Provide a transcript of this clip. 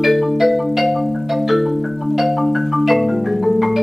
(no speech)